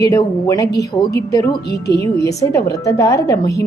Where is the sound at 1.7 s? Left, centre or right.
Left.